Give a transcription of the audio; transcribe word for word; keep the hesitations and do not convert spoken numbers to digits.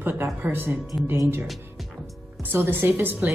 Put that person in danger. So the safest place.